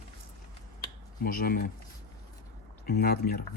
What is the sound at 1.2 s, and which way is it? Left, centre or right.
Speech, left.